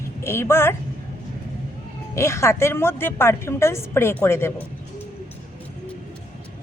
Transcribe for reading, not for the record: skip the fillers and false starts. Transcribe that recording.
এইবার এই হাতের মধ্যে পারফিউমটা আমি স্প্রে করে দেব।